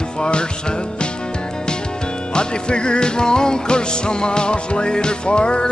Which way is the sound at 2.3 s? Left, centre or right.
Left.